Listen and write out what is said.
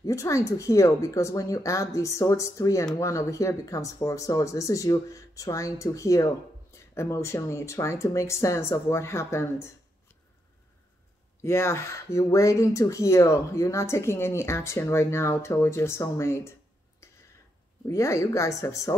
You're trying to heal, because when you add these swords, 3 and 1 over here becomes 4 of swords. This is you trying to heal emotionally, trying to make sense of what happened. Yeah, you're waiting to heal. You're not taking any action right now towards your soulmate. Yeah, you guys have soul.